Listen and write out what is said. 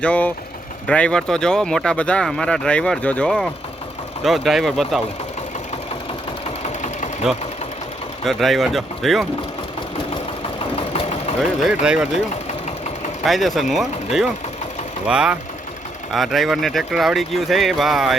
જો ડ્રાઈવર તો જો મોટા બધા અમારા ડ્રાઈવર, જો જો જો ડ્રાઈવર બતાવું. જો જો ડ્રાઈવર જો, જોયું જોયું જોયું ડ્રાઈવર જોયું, કાયદેસરનું હો, જોયું. વાહ, આ ડ્રાઈવરને ટ્રેક્ટર આવડી ગયું છે ભાઈ.